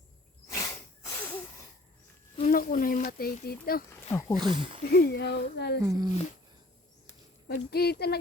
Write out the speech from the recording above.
Una ko na himatay dito. Ako rin. Yaw, kalas. Magkita na.